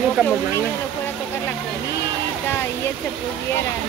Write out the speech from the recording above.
Que un niño le fuera a tocar la colita y él se pudiera.